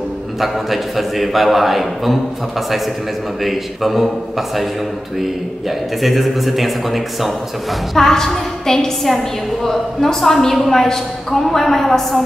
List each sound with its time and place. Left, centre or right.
0.4 s a man's voice: centre
3.4 s a man's voice: centre
5.9 s a man's voice: centre
8.1 s a woman's voice: centre